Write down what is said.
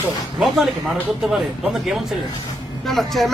রমজানকে মার্ডার করতে পারে? রমজান কেমন ছেলে? না না।